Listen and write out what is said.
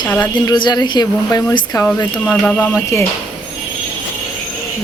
সারাদিন রোজা রেখে বোম্বাই মরিচ খাওয়াবে তোমার বাবা আমাকে।